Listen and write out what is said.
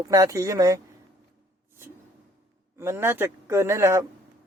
6 นาทีใช่ไหม มันน่าจะเกินนั่นแหละครับ